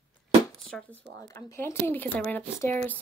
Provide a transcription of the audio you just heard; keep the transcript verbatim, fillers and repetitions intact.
Start this vlog. I'm panting because I ran up the stairs.